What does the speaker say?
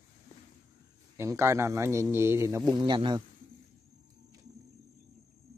Những cây nào nó nhẹ nhẹ thì nó bung nhanh hơn.